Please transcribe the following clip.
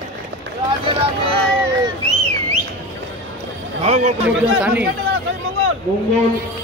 Sunny. Mangal.